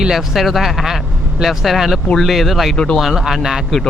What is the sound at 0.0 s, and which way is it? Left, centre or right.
Speech, centre.